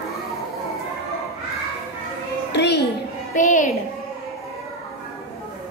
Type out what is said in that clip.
Tree, पेड़।